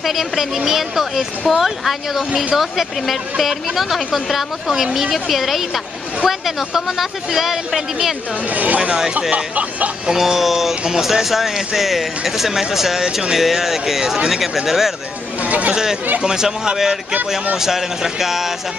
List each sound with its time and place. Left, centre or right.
0.0 s speech: centre
8.5 s speech: right
10.0 s speech: centre
15.4 s speech: right
15.7 s speech: centre